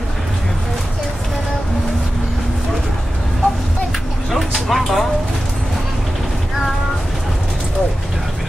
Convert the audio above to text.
Zo, mama.